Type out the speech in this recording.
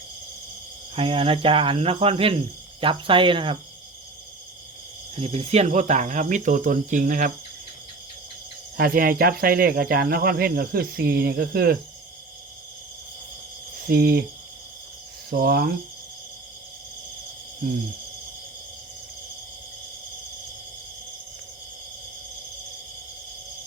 ให้อาจารย์นครเพ่นจับไส้นะครับ อันนี้เป็นเสี้ยนโพตากนะครับ มีตัวตนจริงนะครับ ถ้าจะให้จับไส้เลขอาจารย์นครเพ่นก็คือ4เนี่ยก็คือ 4 2